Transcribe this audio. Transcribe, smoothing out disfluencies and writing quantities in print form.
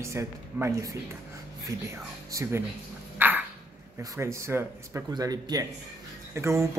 Cette magnifique vidéo. Suivez-nous. Ah, mes frères et sœurs, j'espère que vous allez bien et que vous.